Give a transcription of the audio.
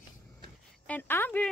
And I'm